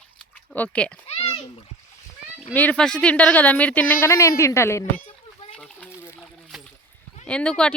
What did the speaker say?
Okay, మీరు first తింటారు కదా, మీరు తిన్నాకనే నేను తింటాలేండి. ఎందుకు అట్లా?